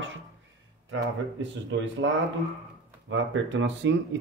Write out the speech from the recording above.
Trava esses dois lados, vai apertando assim e